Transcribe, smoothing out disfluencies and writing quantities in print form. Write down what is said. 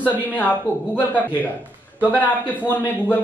सभी में आपको गूगल का दिखेगा। तो अगर आपके फोन में गूगल